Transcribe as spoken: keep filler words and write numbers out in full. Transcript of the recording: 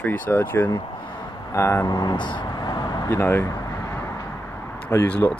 Tree surgeon, and you know, I use a lot of